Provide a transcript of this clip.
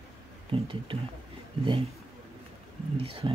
22. Then this one.